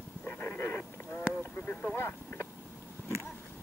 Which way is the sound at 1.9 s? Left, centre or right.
Left.